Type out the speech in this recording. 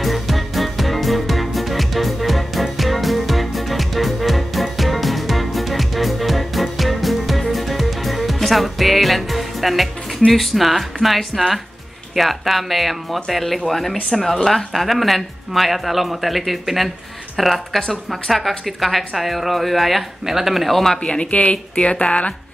Me saavuttiin eilen tänne Knysnaa ja tää on meidän motellihuone, missä me ollaan. Tää on tämmönen majatalo-motellityyppinen ratkaisu. Maksaa 28 euroa yö ja meillä on tämmönen oma pieni keittiö täällä.